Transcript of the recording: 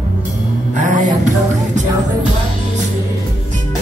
A ja trochę chciałbym ładnie żyć.